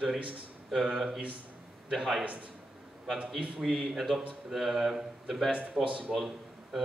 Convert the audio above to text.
The risk is the highest. But if we adopt the best possible